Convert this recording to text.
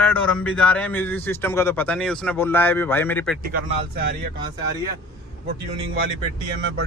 और हम भी जा रहे हैं। म्यूजिक सिस्टम का तो पता नहीं, उसने बोला है अभी भाई मेरी पेटी करनाल से आ रही है, कहाँ से आ रही है, वो ट्यूनिंग वाली पेटी है, मैं।